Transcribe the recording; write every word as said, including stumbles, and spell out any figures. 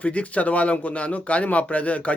Physics చదవాలనుకున్నాను, కానీ మా ప్రజ.